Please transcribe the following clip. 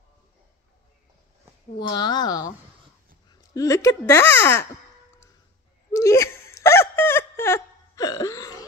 Wow. Look at that. Yeah.